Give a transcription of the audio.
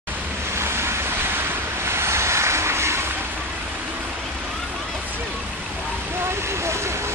(no speech)